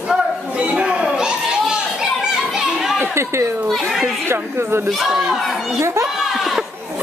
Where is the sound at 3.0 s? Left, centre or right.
Right.